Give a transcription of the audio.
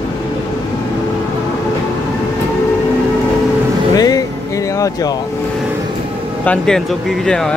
V1029单电租 BB 电哦。